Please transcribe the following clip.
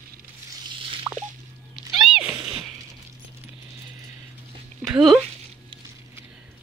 Leaf! Pooh?